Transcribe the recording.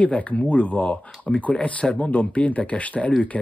Évek múlva, amikor egyszer mondom péntek este előkerül,